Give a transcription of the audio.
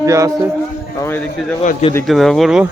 দিয়ে আসে, আমরা এদিক দিয়ে যাবো, আজকে এদিক দিয়ে নেমে পড়বো।